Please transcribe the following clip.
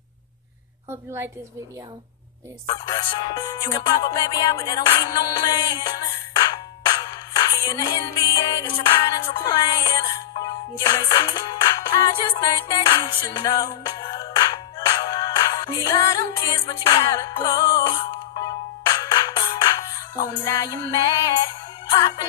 Hope you like this video. You can pop a baby out, but that don't mean no man. He in the NBA, that's your financial plan. You basic. I just think that you should know. He love them kids, but you gotta go. Oh, now you're mad. Poppin'.